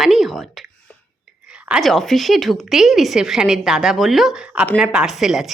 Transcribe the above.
মানেই হট। আজ অফিসে ঢুকতেই রিসেপশানের দাদা বলল, আপনার পার্সেল আছে।